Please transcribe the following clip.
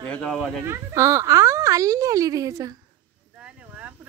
अलिअलि देखेछ।